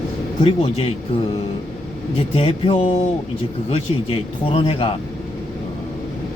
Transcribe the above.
그리고 이제 대표 이제 그것이 이제 토론회가.